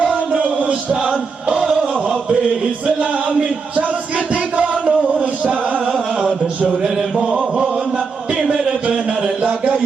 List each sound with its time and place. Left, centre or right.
0.0 s music: right
1.0 s music: right
2.8 s music: right
6.8 s chant: centre
7.5 s chant: right
8.4 s a sound: centre